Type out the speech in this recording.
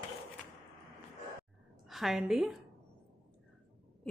Hi అండి.